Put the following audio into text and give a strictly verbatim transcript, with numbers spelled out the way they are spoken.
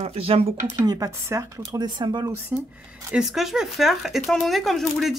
J'aime beaucoup qu'il n'y ait pas de cercle autour des symboles aussi. Et ce que je vais faire, étant donné, comme je vous l'ai dit,